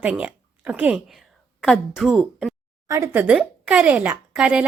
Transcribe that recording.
മത്തങ്ങ. ഓക്കെ, കദ്ദു. അടുത്തത് കരേല. കരേല.